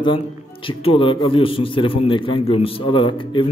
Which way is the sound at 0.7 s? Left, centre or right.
Left.